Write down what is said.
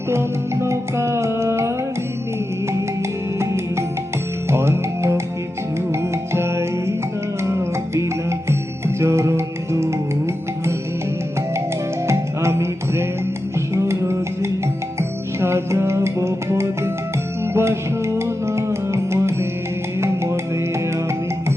চৈতন্যকারিণী, অন্য কিছু চাই না বিনা চরণ দুখানি। আমি প্রেম সরোজে সাজাবো পদে বাসনা মনে মনে আমি।